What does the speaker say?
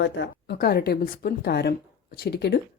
ఒక అర table spoon కారం, చిటికెడు.